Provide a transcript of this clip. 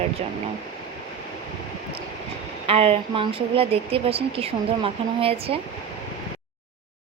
জন্য। আর মাংসগুলো দেখতেই পাচ্ছেন কি সুন্দর মাখানো হয়েছে।